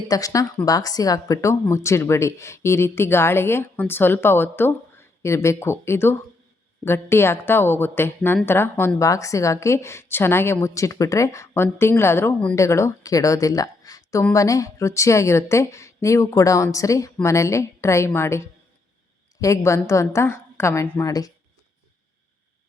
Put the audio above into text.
ತಕ್ಷಣ ಬಾಕ್ಸಿಗೆ ಹಾಕ್ಬಿಟ್ಟು ಮುಚ್ಚಿಡಬೇಡಿ. ಈ ರೀತಿ ಗಾಳಿಗೆ ಒಂದು ಸ್ವಲ್ಪ ಹೊತ್ತು ಇರಬೇಕು. ಇದು ಗಟ್ಟಿ ಆಗ್ತಾ ಹೋಗುತ್ತೆ. ನಂತರ ಒಂದು ಬಾಕ್ಸಿಗೆ ಹಾಕಿ ಚೆನ್ನಾಗಿ ಮುಚ್ಚಿಟ್ಬಿಟ್ರೆ ಒಂದು ತಿಂಗಳಾದರೂ ಉಂಡೆಗಳು ಕೆಡೋದಿಲ್ಲ. ತುಂಬಾ ರುಚಿಯಾಗಿರುತ್ತೆ. ನೀವು ಕೂಡ ಒಂದ್ಸರಿ ಮನೆಯಲ್ಲಿ ಟ್ರೈ ಮಾಡಿ, ಹೇಗೆ ಬಂತು ಅಂತ ಕಮೆಂಟ್ ಮಾಡಿ.